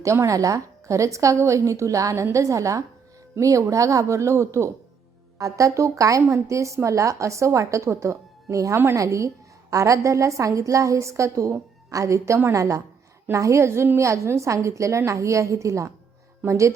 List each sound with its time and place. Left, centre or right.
0.0 s a woman's voice: right
5.4 s a woman's voice: right